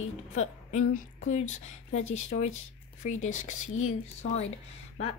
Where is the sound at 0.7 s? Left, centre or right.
Left.